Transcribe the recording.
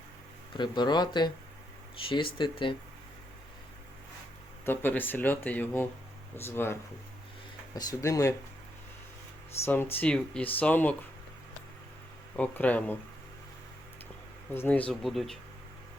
Прибирати, чистити та переселяти його зверху. А сюди ми самців і самок окремо. Знизу будуть.